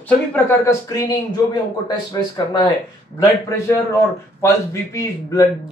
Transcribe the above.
सभी प्रकार का स्क्रीनिंग, जो भी हमको टेस्ट वेस्ट करना है, ब्लड प्रेशर और pulse, BP, blood.